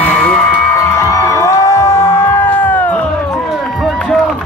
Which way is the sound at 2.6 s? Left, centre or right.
Left.